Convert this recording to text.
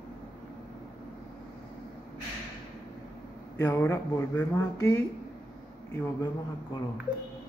Y ahora volvemos aquí y volvemos al color.